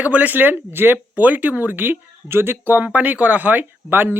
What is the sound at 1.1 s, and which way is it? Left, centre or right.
Speech, right.